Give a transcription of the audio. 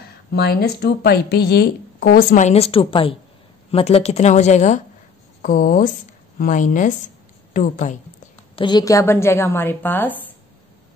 -2 पाई पे ये कोस -2 पाई मतलब कितना हो जाएगा, कोस -2 पाई। तो ये क्या बन जाएगा हमारे पास?